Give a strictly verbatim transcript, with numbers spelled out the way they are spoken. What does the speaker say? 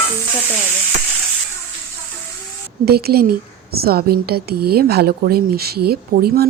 উল্টাতে হবে। দেখলেনই, সয়াবিনটা দিয়ে ভালো করে মিশিয়ে পরিমাণ।